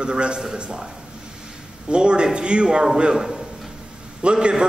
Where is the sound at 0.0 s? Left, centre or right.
Right.